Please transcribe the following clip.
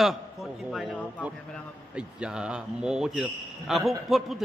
โค้ชคิดไว้แล้วครับวางแผนไว้แล้วครับ ไอ้ยาโมเชียวพูด